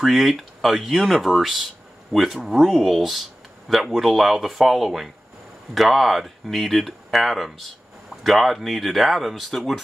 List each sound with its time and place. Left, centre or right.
0.0 s speech: centre